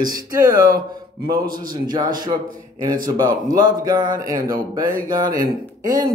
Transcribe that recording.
Still Moses and Joshua, and it's about love God and obey God, and in